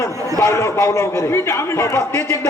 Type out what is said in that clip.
बावला बावला वगैरे. हो, बस तेच एकदा.